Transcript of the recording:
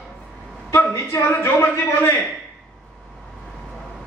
तो नीचे वाले जो मर्जी बोले।